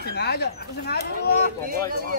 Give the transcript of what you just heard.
Sengaja, sengaja lu.